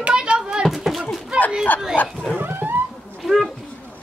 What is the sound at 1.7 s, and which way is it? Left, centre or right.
Speech, left.